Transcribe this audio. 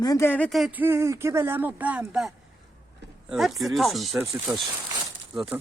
Ben de evet tüy ki belema ben. Evet, görüyorsunuz Hepsi taş. Hepsi taş. Zaten.